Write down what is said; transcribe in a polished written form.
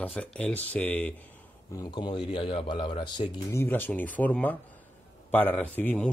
Entonces él se, ¿cómo diría yo la palabra? Se equilibra, se uniforma para recibir.